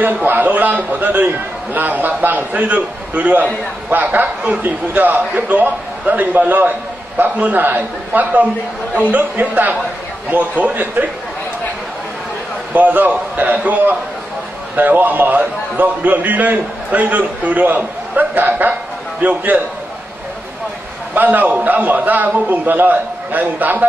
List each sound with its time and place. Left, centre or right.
0.0 s a man's voice: right
12.7 s a man's voice: right
21.1 s a man's voice: right